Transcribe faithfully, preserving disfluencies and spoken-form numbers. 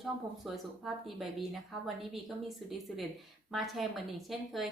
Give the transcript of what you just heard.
ช่องผมสวยสุขภาพดี by บีนะคะ วันนี้บีก็มีสุดดีสุดเด็ดมาแชร์เหมือนอีกเช่นเคย